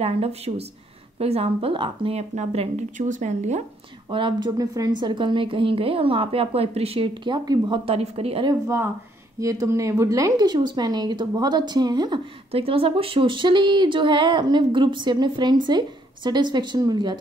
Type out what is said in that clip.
Brand of shoes. For example, आपने अपना branded shoes पहन लिया और आप जो अपने फ्रेंड सर्कल में कहीं गए और वहाँ पे आपको अप्रिशिएट किया, आपकी बहुत तारीफ़ करी, अरे वाह ये तुमने वुडलैंड के शूज़ पहने हैं, ये तो बहुत अच्छे हैं, है ना। तो एक तरह से आपको सोशली जो है अपने ग्रुप से, अपने फ्रेंड से सेटिस्फेक्शन मिल गया।